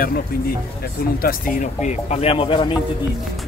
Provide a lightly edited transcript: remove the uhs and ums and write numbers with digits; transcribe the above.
Quindi con un tastino qui parliamo veramente di